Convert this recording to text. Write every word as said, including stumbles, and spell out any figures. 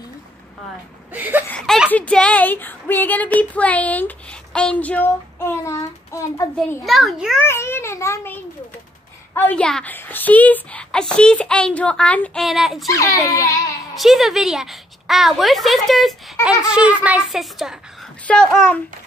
Hi. And today we're gonna be playing Angel, Anna, and Avidia. No, you're Anna and I'm Angel. Oh yeah, she's uh, she's Angel, I'm Anna, and she's Avidia. She's Avidia. Uh, we're sisters, and she's my sister. So um.